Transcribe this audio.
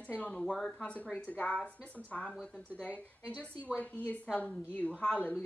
Meditate on the word, consecrate to God, spend some time with him today, and just see what he is telling you. Hallelujah.